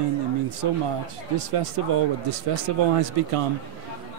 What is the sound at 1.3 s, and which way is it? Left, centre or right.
Speech, right.